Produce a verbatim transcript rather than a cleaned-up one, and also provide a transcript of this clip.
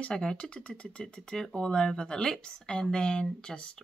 I go all over the lips and then just